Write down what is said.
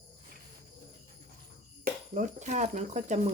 รสชาติมันก็จะเหมือน